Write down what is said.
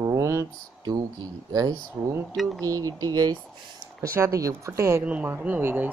Rooms 2 key guys, room 2 key കിട്ടി guys. പക്ഷെ അത് എവിടെയായിരുന്നു മറന്നുപോയി ഗൈസ്.